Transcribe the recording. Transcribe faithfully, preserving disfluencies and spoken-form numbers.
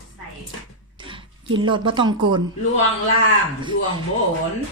กินโลดบ่ต้องโกน ลวงล่างลวงบน